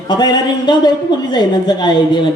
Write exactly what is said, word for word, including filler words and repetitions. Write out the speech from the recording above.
आता याला रिंगा जाऊ म्हणली जाईनाचं काय आहे ते.